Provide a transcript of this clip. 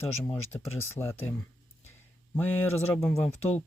Теж можете прислати. Ми розробимо вам втулку.